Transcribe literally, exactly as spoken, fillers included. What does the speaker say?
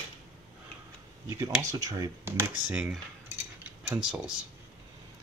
You could also try mixing pencils.